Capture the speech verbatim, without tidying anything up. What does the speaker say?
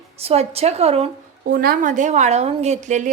स्वच्छ करून उन्हामध्ये वाळवून घेतलेली.